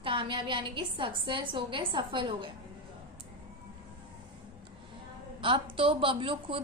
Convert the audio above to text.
कामयाब यानी कि सक्सेस हो गए, सफल हो गए। अब तो बबलू खुद।